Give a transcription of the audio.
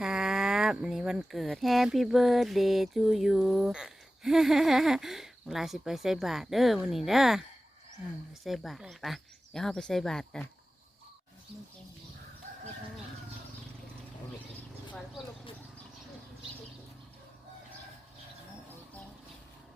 ครับวันนี้วันเกิด Happy birthday to you ลาสิไปใส่บาตรเด้อวันนี้เด้อ ไปใส่บาตรไปเดี๋ยวเราไปใส่บาตรกัน